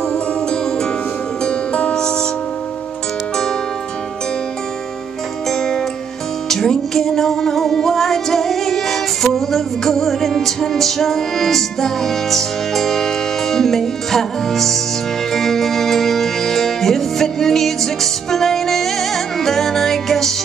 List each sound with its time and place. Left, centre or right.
1.4 s music: left
5.5 s music: centre